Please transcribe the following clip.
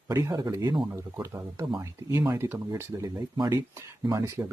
ಪರಿಹಾರಗಳು ಏನು ಅನ್ನೋದರ ಕುರಿತಾದಂಥ ಮಾಹಿತಿ. ಈ ಮಾಹಿತಿ ತಮಗೆ ಹಿಡಿಸಿದಲ್ಲಿ ಲೈಕ್ ಮಾಡಿ, ನಿಮ್ಮ ಅನಿಸಿಕೆ.